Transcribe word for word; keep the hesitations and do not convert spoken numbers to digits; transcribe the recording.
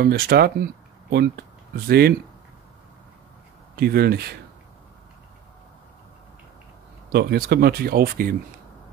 Wir starten und sehen, die will nicht. So, und jetzt könnte man natürlich aufgeben.